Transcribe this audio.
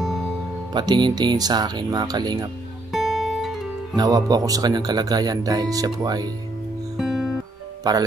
Patingin-tingin sa akin, mga kalingap. Nawa po ako sa kanyang kalagayan dahil siya po ay para.